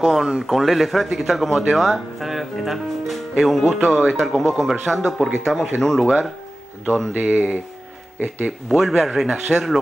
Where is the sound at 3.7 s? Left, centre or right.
Right.